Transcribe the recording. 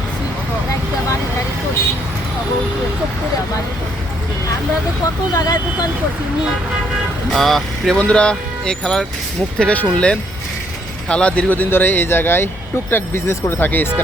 রাখতে বাড়ি গাড়ি করছি, চোখ করে বাড়ি করছি। আমরা তো কত জায়গায় দোকান করছি। প্রিয় বন্ধুরা, এই খালার মুখ থেকে শুনলেন, খালা দীর্ঘদিন ধরে এই জায়গায় টুকটাক বিজনেস করে থাকে।